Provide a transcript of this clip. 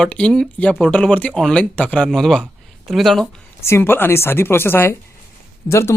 .in या पोर्टलवरती online तक्रार नोंदवा. तर मित्रांनो, सिम्पल आणि साधी प्रोसेस आहे. जर